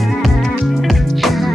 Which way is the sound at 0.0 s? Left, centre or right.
Centre.